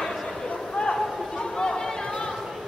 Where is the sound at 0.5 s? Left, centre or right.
Left.